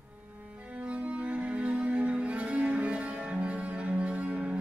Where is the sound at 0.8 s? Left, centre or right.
Right.